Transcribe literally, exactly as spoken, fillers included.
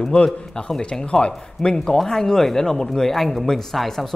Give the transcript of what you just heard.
Đúng hơn là không thể tránh khỏi. Mình có hai người, đó là một người anh của mình xài Samsung.